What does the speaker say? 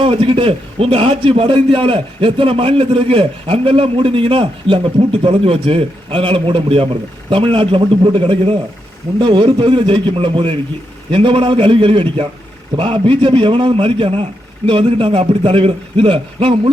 வச்சுக்கிட்டு உங்க ஆட்சி வட இந்தியாவில எத்தனை மாநிலத்தில் இருக்கு, அங்கெல்லாம் மூடினீங்கன்னா இல்ல அங்க பூட்டு தொலைஞ்சு வச்சு அதனால மூட முடியாம இருக்கு. தமிழ்நாட்டுல மட்டும் பூட்டு கிடைக்குதா? முண்டா ஒரு தொகுதியில ஜெயிக்க முடியல மூதேவிக்கு, எங்க போனாலும் கழுவி கழுவி அடிக்கான். பிஜேபி எவனாவது மதிக்கானா? இங்க வந்துக்கிட்டாங்க அப்படி தலைவர். இதுல நாங்க.